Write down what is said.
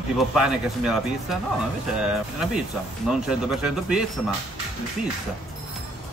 Tipo pane che assomiglia alla pizza. No, invece è una pizza. Non 100% pizza, ma è pizza.